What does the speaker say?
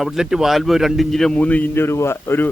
outlet valve 2 ഇഞ്ചിന്റെ 3 ഇഞ്ചിന്റെ ഒരു